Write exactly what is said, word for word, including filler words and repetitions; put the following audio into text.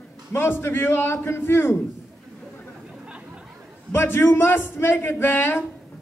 Most of you are confused. But you must make it there.